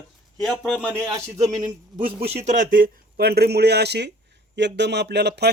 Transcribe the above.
याप्रमाणे अशी जमीन भुसभुशीत राहते. पांढरी मुळी अशी एकदम आपल्याला फास्ट.